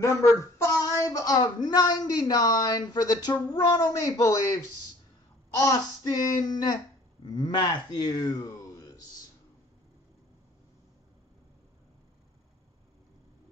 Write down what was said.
Numbered 5 of 99 for the Toronto Maple Leafs, Auston Matthews.